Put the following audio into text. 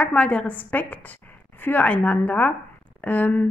Mal, der Respekt füreinander.